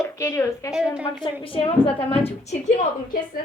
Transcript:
Geliyoruz. Gerçekten Evet bakacak bir şeyim yok zaten. Ben çok çirkin oldum kesin.